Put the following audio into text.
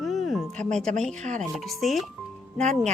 ทำไมจะไม่ให้ค่าไหนดูซิ นั่นไง